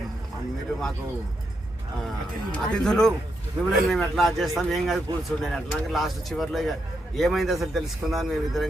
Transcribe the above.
మీరు మాకు అతిథులు, మిమ్మల్ని మేము ఎట్లా చేస్తాం, ఏం కాదు కూర్చుండే అట్లా. లాస్ట్ చివరిలో ఇక ఏమైంది అసలు తెలుసుకుందాం మేము ఇద్దరం.